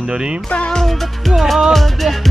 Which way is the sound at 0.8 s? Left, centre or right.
Centre.